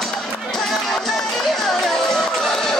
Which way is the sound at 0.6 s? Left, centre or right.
Centre.